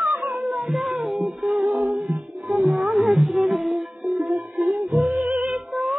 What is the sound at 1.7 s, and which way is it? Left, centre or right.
Music, centre.